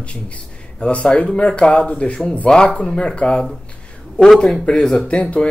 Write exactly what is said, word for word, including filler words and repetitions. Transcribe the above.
Ela saiu do mercado, deixou um vácuo no mercado. Outra empresa tentou.